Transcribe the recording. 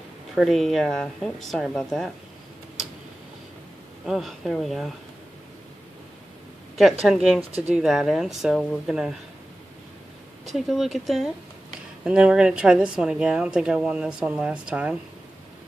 Pretty, oops, sorry about that. Oh, there we go. Got 10 games to do that in, so we're going to take a look at that. And then we're going to try this one again. I don't think I won this one last time.